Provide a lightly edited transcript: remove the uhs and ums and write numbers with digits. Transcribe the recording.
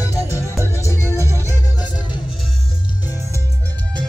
(no speech)